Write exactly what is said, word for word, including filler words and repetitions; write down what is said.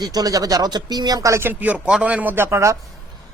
চলে যাবে। যারা হচ্ছে premium collection pure কটনের মধ্যে আপনারা।